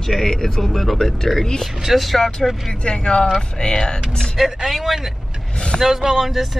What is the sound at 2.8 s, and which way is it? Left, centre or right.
Speech, left.